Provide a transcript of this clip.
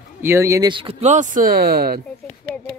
Yeni yaşı kutlu olsun. Teşekkür ederim.